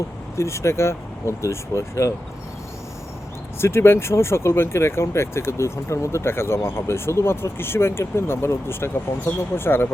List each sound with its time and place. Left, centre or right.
0.3 s speech: left
3.6 s speech: left